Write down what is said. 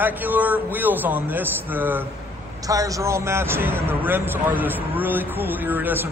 Spectacular wheels on this. The tires are all matching and the rims are this really cool iridescent.